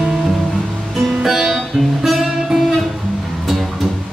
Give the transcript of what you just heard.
(no speech)